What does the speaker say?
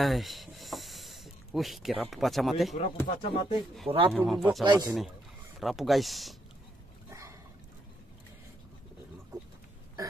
Wih, kirapu paca mate. Kurapu paca mate. Kurapu bubuk, guys. Ini. Kerapu, guys.